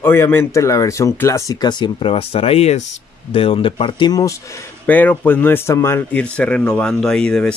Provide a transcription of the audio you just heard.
Obviamente la versión clásica siempre va a estar ahí, es de donde partimos, pero pues no está mal irse renovando ahí de vez.